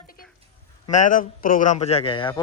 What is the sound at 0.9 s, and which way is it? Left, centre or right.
A man's voice, left.